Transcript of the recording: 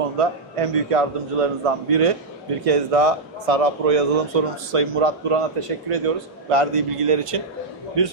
Konuda en büyük yardımcılarınızdan biri. Bir kez daha Sarraf Pro yazılım sorumlusu Sayın Murat Duran'a teşekkür ediyoruz verdiği bilgiler için. Bir